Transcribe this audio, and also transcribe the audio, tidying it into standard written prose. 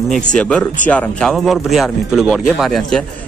Nexia 1 3,5 kami bor, 1,5 ming puli borga variantga.